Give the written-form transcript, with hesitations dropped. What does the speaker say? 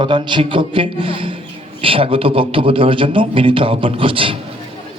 প্রধান শিক্ষককে স্বাগত বক্তব্য দেওয়ার জন্য বিনীত আহ্বান করছি।